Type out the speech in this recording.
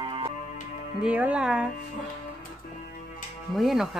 Di hola. Muy enojado.